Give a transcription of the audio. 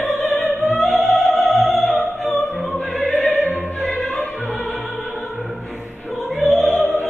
Del mondo.